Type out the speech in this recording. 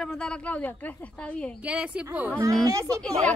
Preguntar a Claudia, ¿crees que está bien? ¿Qué decís vos?